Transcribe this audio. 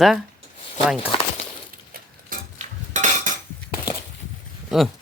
Да, Ванька?